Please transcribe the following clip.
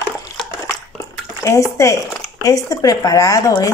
Este preparado,